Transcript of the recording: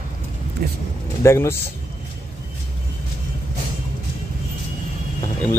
Diagnose.